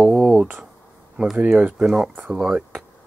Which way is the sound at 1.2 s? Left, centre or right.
Right.